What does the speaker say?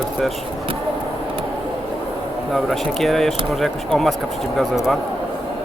Chcesz. Dobra, siekierę jeszcze może jakoś. O, maska przeciwgazowa.